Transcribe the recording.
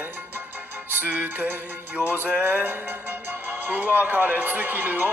捨てようぜ、別れ尽きぬ。